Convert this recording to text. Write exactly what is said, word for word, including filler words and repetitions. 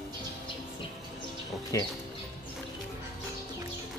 โอเค